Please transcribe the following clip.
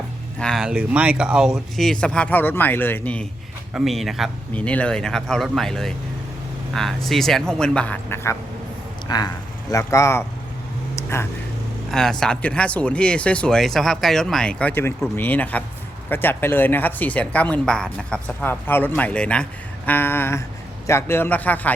หรือไม่ก็เอาที่สภาพเท่ารถใหม่เลยนี่ก็มีนะครับ มีนี่เลยนะครับ เท่ารถใหม่เลย460,000 บาทนะครับ แล้วก็3.50 ที่สวยๆ สภาพใกล้รถใหม่ก็จะเป็นกลุ่มนี้นะครับ ก็จัดไปเลยนะครับ 490,000 บาทนะครับ สภาพเท่ารถใหม่เลยนะ จากเดิมราคาขาย